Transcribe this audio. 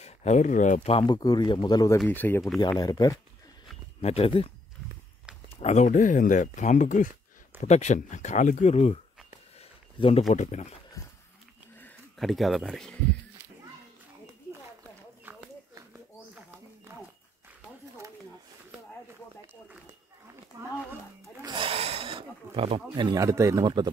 அவர் பாம்புக்குரிய முதல் உதவி செய்யக்கூடிய ஆளாக இருப்பார். மற்றது அதோடு அந்த பாம்புக்கு ப்ரொடெக்ஷன், காலுக்கு ஒரு இது ஒன்று போட்டிருப்பேன் நம்ம கடிக்காத மாதிரி. பாப்போம் இனி அடுத்த என்ன மாற்றத்தை.